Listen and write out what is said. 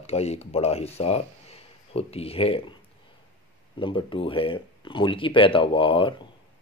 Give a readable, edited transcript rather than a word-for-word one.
का एक बड़ा हिस्सा होती है। नंबर 2 है मुल्की पैदावार।